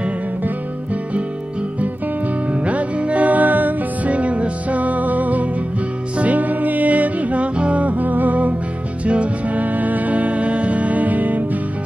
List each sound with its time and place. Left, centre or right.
2.5 s music: right
4.1 s music: right